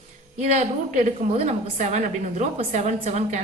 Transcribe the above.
இதை ரூட் எடுக்கும்போது நமக்கு 7 அப்படின்னு வந்துடும். இப்போ 7 7.